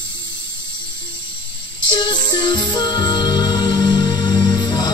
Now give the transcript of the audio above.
Just.